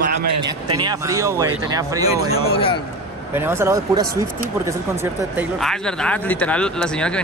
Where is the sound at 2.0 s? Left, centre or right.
Centre.